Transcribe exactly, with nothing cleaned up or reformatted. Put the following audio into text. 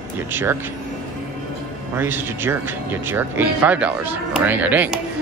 You jerk. Why are you such a jerk? You jerk. eighty-five dollars. Ring a ding.